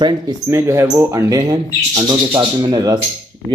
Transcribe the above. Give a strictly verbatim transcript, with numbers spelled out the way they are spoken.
Friends, इसमें जो है वो अंडे हैं, अंडों के साथ में मैंने रस।